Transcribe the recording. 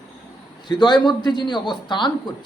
হৃদয় মধ্যে যিনি অবস্থান করছেন।